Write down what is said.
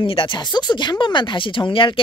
자, 쑥쑥이 한 번만 다시 정리할게요.